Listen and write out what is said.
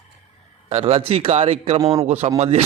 రతి కార్యక్రమమునకు సంబంధించి.